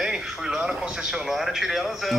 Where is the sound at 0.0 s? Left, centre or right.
Centre.